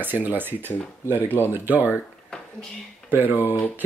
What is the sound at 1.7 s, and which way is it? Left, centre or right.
Speech, right.